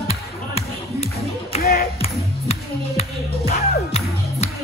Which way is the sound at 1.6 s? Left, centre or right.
Left.